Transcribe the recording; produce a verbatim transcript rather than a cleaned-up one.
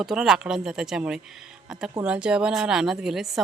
होतो ना लाकडांचा, त्याच्यामुळे. आता कुणालच्या बाबा ना रानात गेले.